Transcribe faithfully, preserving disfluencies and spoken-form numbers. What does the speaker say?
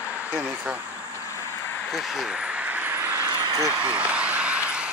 Here, Nico. Good here. Good here.